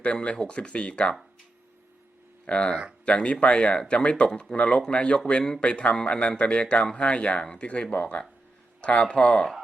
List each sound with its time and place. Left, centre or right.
0.0 s speech: left
2.5 s speech: centre